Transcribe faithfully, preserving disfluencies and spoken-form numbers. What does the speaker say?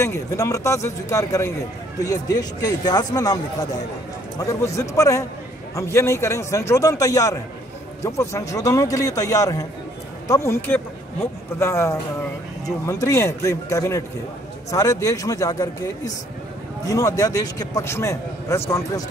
विनम्रता से स्वीकार करेंगे तो ये देश के इतिहास में नाम लिखा जाएगा। मगर वो जिद पर हैं, हम ये नहीं करेंगे, संशोधन तैयार हैं। जब वो संशोधनों के लिए तैयार हैं तब उनके जो मंत्री हैं के कैबिनेट के, सारे देश में जाकर के इस तीनों अध्यादेश के पक्ष में प्रेस कॉन्फ्रेंस।